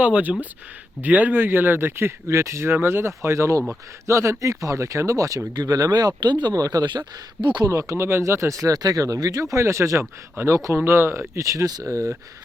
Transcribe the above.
Amacımız diğer bölgelerdeki üreticilerimize de faydalı olmak. Zaten ilkbaharda kendi bahçeme gübreleme yaptığım zaman arkadaşlar bu konu hakkında ben zaten sizlere tekrardan video paylaşacağım. Hani o konuda içiniz